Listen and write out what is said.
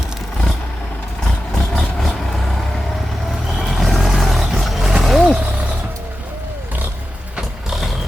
โอ้